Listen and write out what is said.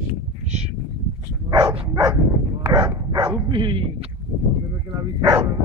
Upi. Se ve que la ha visto.